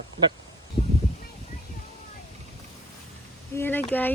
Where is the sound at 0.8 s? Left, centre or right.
Centre.